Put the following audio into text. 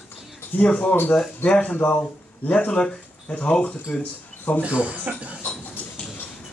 Hier vormde Berg en Dal letterlijk het hoogtepunt van de tocht.